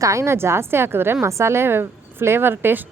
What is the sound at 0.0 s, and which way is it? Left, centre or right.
A woman's voice, right.